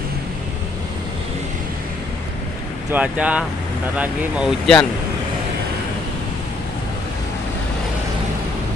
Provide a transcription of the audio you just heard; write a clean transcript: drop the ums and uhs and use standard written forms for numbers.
Cuaca bentar lagi mau hujan.